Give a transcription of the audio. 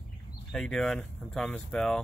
How you doing? I'm Thomas Bell.